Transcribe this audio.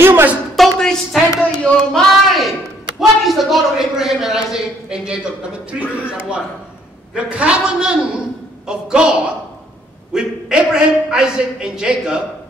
You must totally settle your mind. What is the God of Abraham and Isaac and Jacob? Number 3 things are one. The covenant of God with Abraham, Isaac, and Jacob.